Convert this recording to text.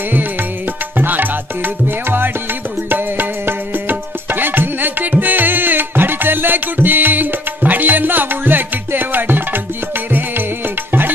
நான் காத்திருப்பேன் வாடி புள்ள. என் சின்ன சிட்டு அடி செல்ல குட்டி, அடி என்ன உள்ள கிட்டே வாடி கொஞ்சிக்கிறேன். அடி.